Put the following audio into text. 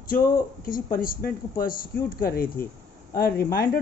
जो किसी पनिशमेंट को पर्सिक्यूट कर रही थी। A reminder.